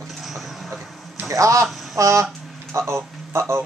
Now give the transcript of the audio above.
Okay. Uh-oh, uh-oh.